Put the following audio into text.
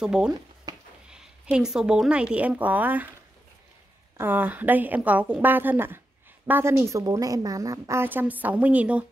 Số 4. Hình số 4 này thì em có đây em có cũng 3 thân ạ. 3 thân hình số 4 này em bán là 360.000 thôi.